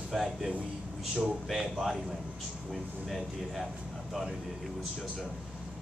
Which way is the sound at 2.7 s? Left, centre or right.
Centre.